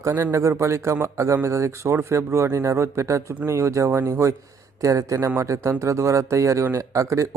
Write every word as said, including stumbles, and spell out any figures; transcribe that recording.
વાંકાનેર નગરપાલિકામાં આગામી તારીખ સોળ ફેબ્રુઆરીના રોજ પેટાચૂંટણી યોજાવાની હોય ત્યારે તેના માટે તંત્ર દ્વારા તૈયારીઓને આખરી.